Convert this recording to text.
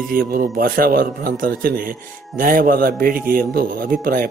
ಭಾಷಾವಾರು ಪ್ರಾಂತ ರಚನೆ ನ್ಯಾಯವಾದ ಬೇಡಿಕೆ ಎಂದು ಅಭಿಪ್ರಾಯ.